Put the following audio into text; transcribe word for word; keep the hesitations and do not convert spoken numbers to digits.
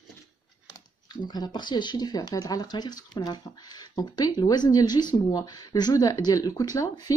Donc هاد la partie هادشي اللي فيها في هاد العلاقة هادي خصك تكون عارفها. Donc P الوزن ديال الجسم هو الجداء ديال الكتلة في.